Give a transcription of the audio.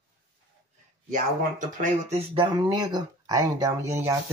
Y'all want to play with this dumb nigga? I ain't dumb than y'all.